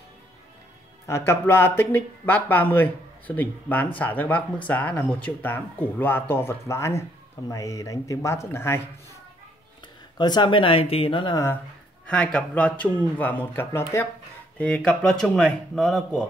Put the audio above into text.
Cặp loa Technics Bass 30 Xuân Đỉnh bán xả cho các bác mức giá là 1,8 triệu, củ loa to vật vã nhé. Tầm này đánh tiếng bass rất là hay. Còn sang bên này thì nó là hai cặp loa chung và một cặp loa tép. Thì cặp loa chung này nó là của